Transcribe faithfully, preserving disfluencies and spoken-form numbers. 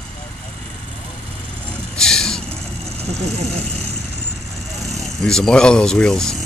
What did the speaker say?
Need some oil on those wheels.